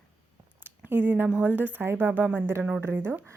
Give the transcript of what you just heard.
ಇದು ನಮ್ಮ ಹೊಲದ ಸಾಯಿಬಾಬಾ ಮಂದಿರ ನೋಡ್ರಿ ಇದು.